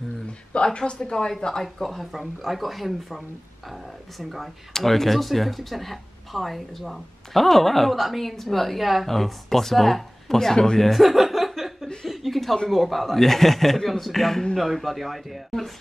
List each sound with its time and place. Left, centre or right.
0.7 s a woman's voice: left
1.4 s speech: centre
10.8 s speech: centre
12.1 s a sound: centre
12.6 s speech: centre